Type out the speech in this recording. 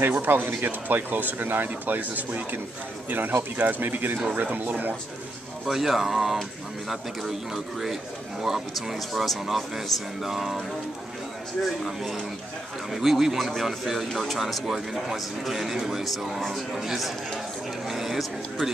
Hey, we're probably going to get to play closer to 90 plays this week, and help you guys maybe get into a rhythm a little more. Well, yeah, I mean, I think it'll create more opportunities for us on offense, and I mean, we want to be on the field, trying to score as many points as we can anyway. So, it's pretty.